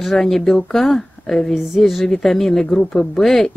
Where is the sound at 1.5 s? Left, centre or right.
Centre.